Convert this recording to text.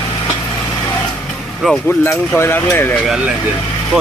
เราคุณหลังถอยหลังเลยเลยกันเลยเดี๋ยว